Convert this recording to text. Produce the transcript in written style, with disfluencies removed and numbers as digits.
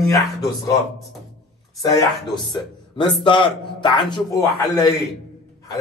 يحدث، غلط، سيحدث. مستر تعال نشوف هو حلها إيه.